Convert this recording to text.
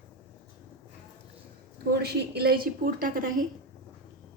थोडीशी इलायची पूड टाकत आहे.